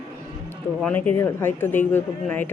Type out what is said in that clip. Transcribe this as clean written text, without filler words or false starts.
তো অনেকে হয়তো দেখবে না এটা।